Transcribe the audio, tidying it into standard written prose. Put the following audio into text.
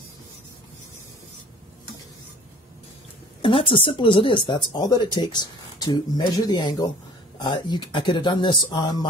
And that's as simple as it is. That's all that it takes to measure the angle. I could have done this on